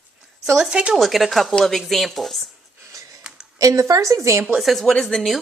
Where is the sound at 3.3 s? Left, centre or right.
Right.